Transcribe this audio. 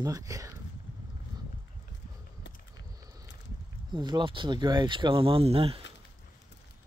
Back. There's lots of the graves got them on now.